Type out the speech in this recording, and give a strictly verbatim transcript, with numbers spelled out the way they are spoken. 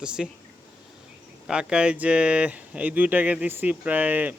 করতেছি। কাকাই যে এই দুইটাকে দিছি প্রায়।